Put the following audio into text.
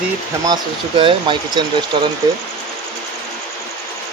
Famous हो चुका है my kitchen restaurant पे।